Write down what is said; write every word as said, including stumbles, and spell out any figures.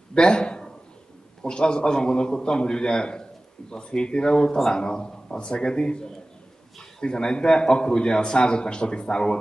De most az, azon gondolkodtam, hogy ugye az hét éve volt talán a, a szegedi, tizenegyben, akkor ugye a százötven statisztával volt.